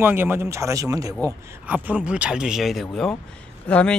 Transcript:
관계만 좀 잘하시면 되고, 앞으로 물 잘 주셔야 되고요. 그 다음에.